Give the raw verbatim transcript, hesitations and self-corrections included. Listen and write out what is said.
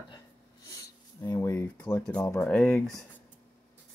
And we've collected all of our eggs.